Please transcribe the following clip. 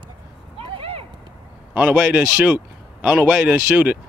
On the way, didn't shoot. On the way, didn't shoot it.